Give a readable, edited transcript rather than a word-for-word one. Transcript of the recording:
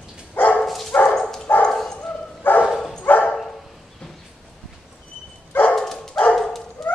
(no speech)